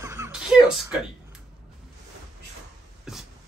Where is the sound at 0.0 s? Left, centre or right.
Centre.